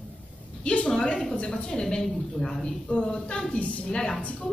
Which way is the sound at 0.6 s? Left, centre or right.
Left.